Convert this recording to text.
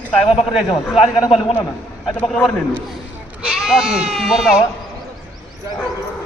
साहेबा बकरं द्यायचं मला, तुम्ही अधिकारी बोला ना, आता बकरं वर नेली का तुम्ही वर जावा.